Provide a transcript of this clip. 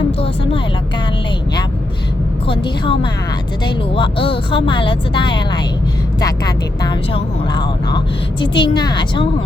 ำตัวซะหน่อยละกันอะไรอย่างเงี้ย คนที่เข้ามาจะได้รู้ว่า เออ เข้ามาแล้วจะได้อะไร จากการติดตามช่องของเราเนาะ จริงๆอ่ะช่องของ